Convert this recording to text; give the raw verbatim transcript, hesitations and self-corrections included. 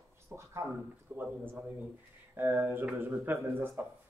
Po prostu hakami, tylko ładnie nazwanymi, e, żeby, żeby pewien zestaw.